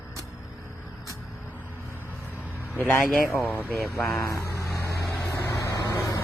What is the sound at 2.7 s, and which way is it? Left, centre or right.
Speech, left.